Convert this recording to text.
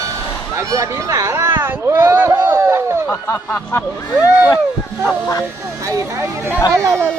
Lagu Adila lah. Hari-hari. Alah, alah.